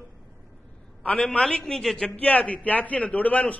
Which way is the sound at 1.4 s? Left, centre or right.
Centre.